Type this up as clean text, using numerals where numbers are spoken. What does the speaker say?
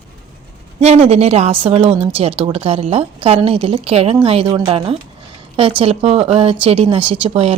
ഞാനിതിന് രാസവളമൊന്നും ചേർത്ത് കൊടുക്കാറില്ല. കാരണം ഇതിൽ കിഴങ്ങായതുകൊണ്ടാണ്. ചിലപ്പോൾ ചെടി നശിച്ചു പോയാൽ.